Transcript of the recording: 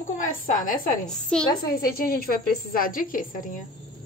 Vamos começar, né, Sarinha? Sim. Pra essa receitinha a gente vai precisar de quê, Sarinha?